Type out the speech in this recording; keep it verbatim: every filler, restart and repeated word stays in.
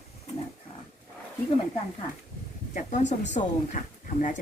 นะคะ นี่ก็เหมือนกันค่ะ จากต้นโทรมๆค่ะทำแล้วจะ